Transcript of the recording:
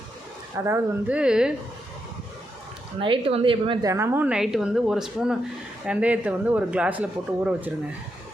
அதாவது வந்து நைட்டு வந்து எப்போவுமே தினமும் நைட்டு வந்து ஒரு ஸ்பூனு வெந்தயத்தை வந்து ஒரு கிளாஸில் போட்டு ஊற வச்சுருங்க.